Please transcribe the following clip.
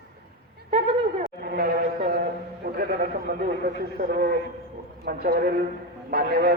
तर तुम्ही उभे. मेळाव्याच्या उद्घाटनासंबंधी उपस्थित सर्व मंचावरील मान्यवर.